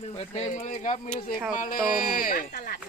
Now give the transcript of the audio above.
เปิดเพลงมาเลยครับ music มาเลย ตลาด